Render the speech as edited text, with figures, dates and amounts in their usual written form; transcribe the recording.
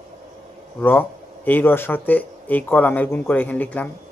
র, এই রর সাথে এই কলামের গুণ করে এখানে লিখলাম।